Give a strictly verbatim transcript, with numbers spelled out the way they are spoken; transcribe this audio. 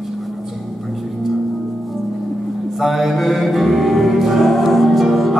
Ganz gut beim Kirchentag. Sei behütet.